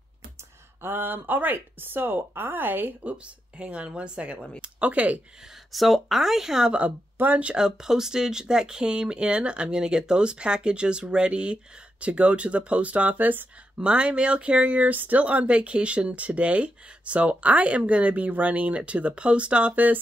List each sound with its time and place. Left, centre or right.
0.8 s speech: right
5.7 s speech: centre
7.2 s speech: right
7.5 s speech: centre; by 13.5 s right
13.7 s speech: right